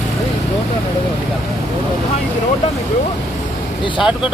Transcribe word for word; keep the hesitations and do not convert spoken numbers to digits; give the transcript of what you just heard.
ఇది రోడ్డా మీకు? ఈ షార్ట్ కట్.